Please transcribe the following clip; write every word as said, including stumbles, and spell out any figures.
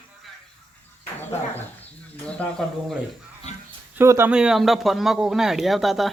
બટાકા, બટાકા, ડુંગળી. શું તમે હમણાં ફોનમાં કોકને હડી આવતા હતા?